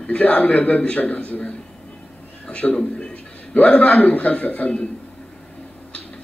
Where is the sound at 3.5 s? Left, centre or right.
Left.